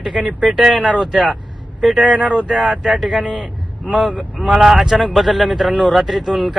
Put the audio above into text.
ठिकाणी पेट्या येणार होत्या, त्या ठिकाणी मग मला अचानक बदललं मित्रांनो रात्रीतून.